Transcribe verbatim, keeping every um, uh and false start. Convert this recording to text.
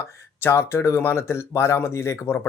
Chartered വിമാനത്തിൽ ബാരാമതിയിലേക്ക് പുറപ്പെട്ടു.